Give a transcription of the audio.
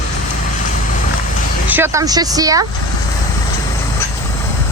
Що там, щось є?